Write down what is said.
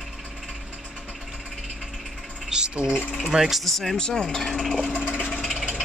Still makes the same sound.